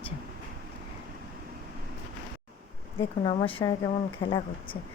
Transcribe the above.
দেখুন আমার সঙ্গে কেমন খেলা করছে।